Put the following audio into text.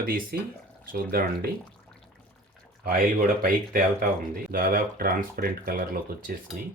తీసి చూద్దామండి. ఆయిల్ కూడా పైకి తేలుతా ఉంది, దాదాపు ట్రాన్స్పరెంట్ కలర్లోకి వచ్చేసినాయి.